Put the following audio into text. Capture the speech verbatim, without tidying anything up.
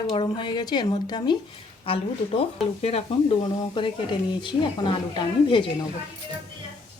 গরম হয়ে গেছে, এর মধ্যে আমি আলু দুটো আলুকে এরকম ডুমো ডুমো করে কেটে নিয়েছি। এখন আলুটা আমি ভেজে নেব।